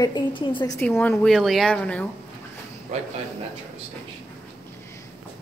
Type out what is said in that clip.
At 1861 Wiehle Avenue. Right by the metro station.